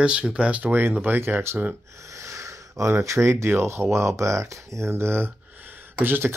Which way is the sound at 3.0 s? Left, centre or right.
Right.